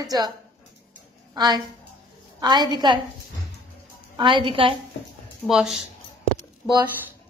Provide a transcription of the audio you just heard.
চ, আয় আয় এদিকে আয়, আয় এদিকে আয়, বস বস।